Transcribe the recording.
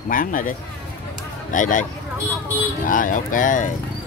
Máng này đi. Đây đây. Rồi ok.